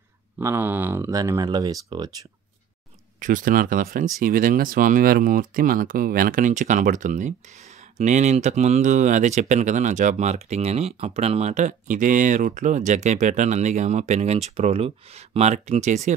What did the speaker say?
మనం దాన్ని మెడలో వేసుకోవచ్చు. చూస్తున్నారు కదా ఫ్రెండ్స్, ఈ విధంగా స్వామివారి మూర్తి మనకు వెనక నుంచి కనబడుతుంది. నేను ఇంతకుముందు అదే చెప్పాను కదా నా జాబ్ మార్కెటింగ్ అని, అప్పుడు అనమాట ఇదే రూట్లో జగ్గయ్యపేట, నందిగామ, పెనుగంచిప్రోలు మార్కెటింగ్ చేసి.